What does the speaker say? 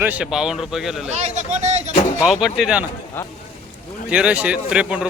1352 रुपये गेलेले आहे. भावपट्टी द्या ना. 1353 रुपये.